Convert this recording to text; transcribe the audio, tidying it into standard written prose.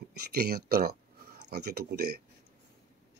引けんやったら開けとくで。